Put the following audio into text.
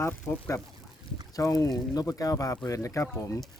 ครับพบกับ ช่องนพเก้าพาเพลินนะครับผม